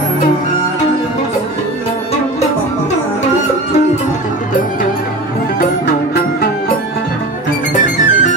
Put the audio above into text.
(no speech)